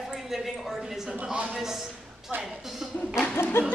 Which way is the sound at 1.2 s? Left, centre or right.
Right.